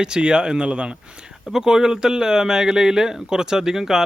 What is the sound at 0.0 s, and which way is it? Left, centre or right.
Speech, right.